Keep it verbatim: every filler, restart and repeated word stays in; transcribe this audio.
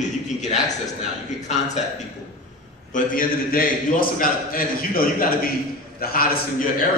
You can get access now. You can contact people. But at the end of the day, you also got to, and as you know, you got to be the hottest in your area.